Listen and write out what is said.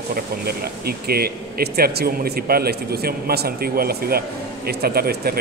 Corresponderla y que este archivo municipal, la institución más antigua de la ciudad, esta tarde esté